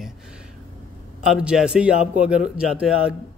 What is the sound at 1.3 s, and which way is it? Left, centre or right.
A man's voice, centre.